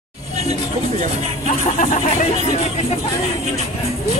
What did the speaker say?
¿Cómo se llama?